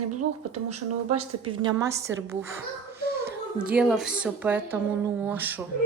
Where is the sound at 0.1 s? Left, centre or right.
Right.